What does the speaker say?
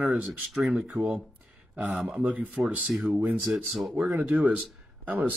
Is extremely cool. I'm looking forward to see who wins it. So what we're going to do is I'm going to